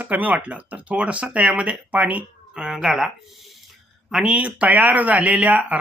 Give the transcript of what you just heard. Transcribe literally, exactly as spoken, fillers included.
कमी वाटलं तर थोडंसं त्यामध्ये पाणी घाला आणि तयार झालेल्या.